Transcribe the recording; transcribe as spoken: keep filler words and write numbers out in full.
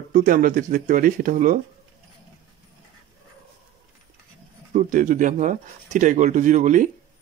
টুতে আমরা যেটা দেখতে পারি সেটা হলো, টুতে যদি আমরা theta equal to zero বলি।